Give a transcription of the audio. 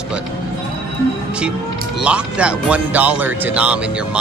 But lock that $1 denom in your mind.